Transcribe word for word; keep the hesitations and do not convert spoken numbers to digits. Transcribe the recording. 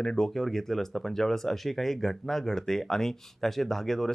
डोक्यावर घेतलेलं असतं. पण ज्यावेळेस अशी काही घटना घडते आणि त्याचे धागेदोरे.